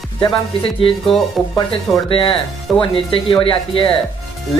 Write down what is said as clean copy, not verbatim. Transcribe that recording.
जब हम किसी चीज़ को ऊपर से छोड़ते हैं तो वो नीचे की ओर ही आती है।